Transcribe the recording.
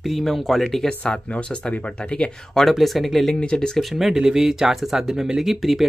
Premium quality के साथ में, और सस्ता भी पड़ता है, ठीक है। ऑर्डर प्लेस करने के लिए लिंक नीचे डिस्क्रिप्शन में, डिलीवरी 4 से 7 दिन में मिलेगी, प्रीपेड।